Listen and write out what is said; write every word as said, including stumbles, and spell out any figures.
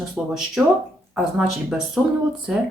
Слово "що", а значить, без сумніву, це.